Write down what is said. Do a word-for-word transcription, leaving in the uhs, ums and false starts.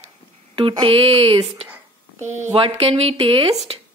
To taste. Taste. What can we taste?